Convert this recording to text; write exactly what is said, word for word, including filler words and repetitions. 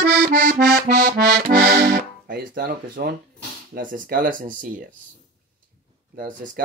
Ahí están lo que son las escalas sencillas. Las escalas.